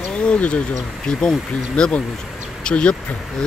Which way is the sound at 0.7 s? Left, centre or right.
Centre.